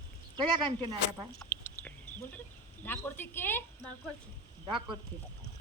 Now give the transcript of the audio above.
કયા ગામથી આયા ભાઈ? ડાકોરથી કે? ડાકોરથી.